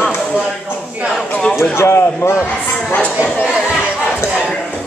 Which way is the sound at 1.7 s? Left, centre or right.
Left.